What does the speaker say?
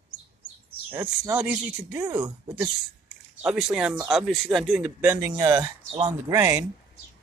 That's not easy to do, but this, obviously I'm doing the bending along the grain.